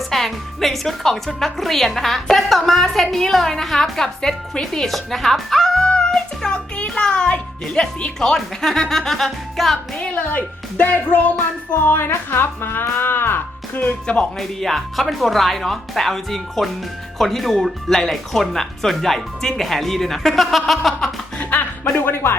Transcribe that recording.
แชงในชุดของชุดนักเรียนนะฮะเซตต่อมาเซตนี้เลยนะครับกับเซตควิดดิชนะครับอ้ายจะดอกกรีดเลยเดี๋ยวเลือดสีโคลน กับนี่เลยเดโกรมันฟอยนะครับมา คือจะบอกไงดีอะเขาเป็นตัวร้ายเนาะแต่เอาจริงๆคนที่ดูหลาย ๆ คนอะส่วนใหญ่จิ้นกับแฮร์รี่ด้วยนะ อ่ะ มาดูกันดีกว่า